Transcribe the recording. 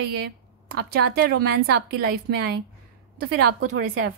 चाहिए, आप चाहते हैं रोमांस आपकी लाइफ में आए, तो फिर आपको थोड़े से।